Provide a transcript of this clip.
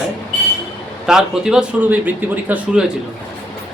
তার প্রতিবাদ স্বরূপ এই বৃত্তি পরীক্ষা শুরু হয়েছিল।